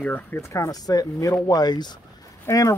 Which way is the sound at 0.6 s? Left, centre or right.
Left.